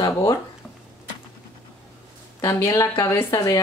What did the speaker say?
Sabor. También la cabeza de